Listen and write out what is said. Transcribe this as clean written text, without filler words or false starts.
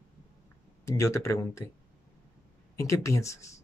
Yo te pregunté, ¿en qué piensas?